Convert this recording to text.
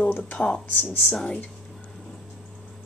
All the parts inside.